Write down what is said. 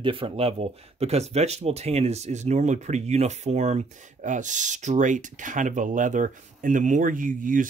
Different level, because vegetable tan is normally pretty uniform, straight kind of a leather, and the more you use